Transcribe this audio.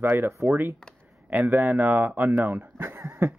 Valued at 40, and then unknown.